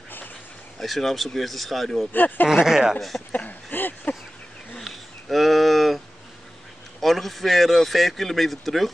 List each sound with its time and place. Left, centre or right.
0.7 s a man's voice: centre
2.1 s speech: left
2.4 s speech: centre
3.3 s speech: left
4.7 s a sound: centre
7.0 s a man's voice: centre